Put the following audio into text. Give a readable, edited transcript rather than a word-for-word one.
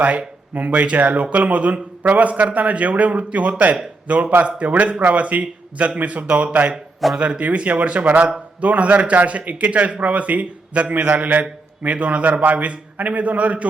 आहे. मुंबईच्या या लोकलमधून प्रवास करताना जेवढे मृत्यू होत आहेत, जवळपास तेवढेच प्रवासी जखमी सुद्धा होत आहेत. 2023 या वर्षभरात 2441 प्रवासी जखमी झालेले आहेत. मे 2022 आणि मे 2024.